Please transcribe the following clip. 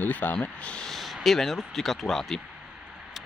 Di fame, e vennero tutti catturati.